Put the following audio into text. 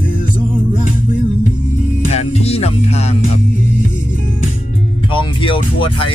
แผนที่นำทางครับ ท่องเที่ยวทั่วไทย